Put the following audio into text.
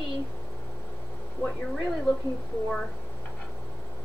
What you're really looking for.